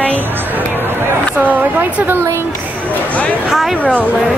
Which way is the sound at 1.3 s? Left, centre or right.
Right.